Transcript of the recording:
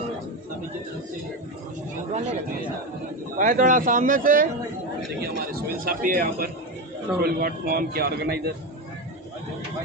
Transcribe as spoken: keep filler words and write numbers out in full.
भाई थोड़ा सामने से। देखिए हमारे सोहेल साहब भी है यहाँ पर, सोहेल what form के ऑर्गेनाइजर।